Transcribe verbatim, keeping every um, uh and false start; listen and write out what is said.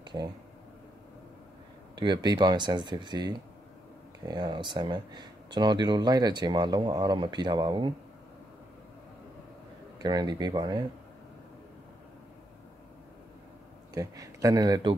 Okay သူရဲ့ ပေးပေါင်း sensitivity။ Okay အဲ့ဒါဆက်မယ်ကျွန်တော်ဒီလိုလိုက်တဲ့အချိန်မှာလုံးဝအားတော့မဖိထားပါဘူး။ Guarantee ပေးပါတယ်။ Okay လက်နဲ့လည်းတိုး။